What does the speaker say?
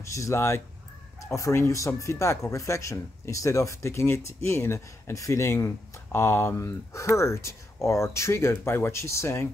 She's like offering you some feedback or reflection instead of taking it in and feeling hurt or triggered by what she's saying.